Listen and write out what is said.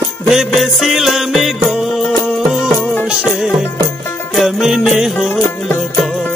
ভেবেছিলাম গো সে কেমনে হলো।